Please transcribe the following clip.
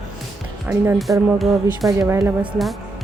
आणि नंतर मग विश्वा जेवायला बसला.